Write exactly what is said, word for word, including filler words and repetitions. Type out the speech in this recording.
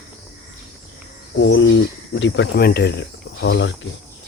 কোন ডিপার্টমেন্টের হল আর কি।